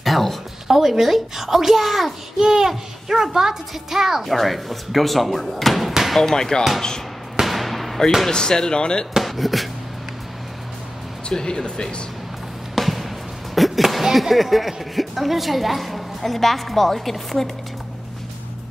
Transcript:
L. Oh, wait, really? Oh, yeah. Yeah. You're about to tell. All right, let's go somewhere. Oh my gosh. Are you going to set it on it? It's going to hit you in the face. Yeah, I'm going to try the basketball. And the basketball is going to flip it.